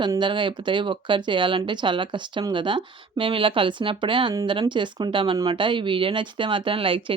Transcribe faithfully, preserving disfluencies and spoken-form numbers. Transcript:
తొందరగా అయిపోతాయి. ఒక్కరు చేయాలంటే చాలా కష్టం కదా. మేము ఇలా కలిసినప్పుడే అందరం చేసుకుంటాం అనమాట. ఈ వీడియో నచ్చితే మాత్రం లైక్ చేయండి.